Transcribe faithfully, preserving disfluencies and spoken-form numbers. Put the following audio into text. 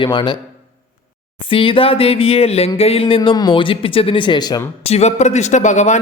മാണ്. സീതാദേവിയെ ലങ്കയിൽ നിന്നും മോചിപ്പിച്ചതിനു ശേഷം ശിവപ്രതിഷ്ഠ ഭഗവാൻ.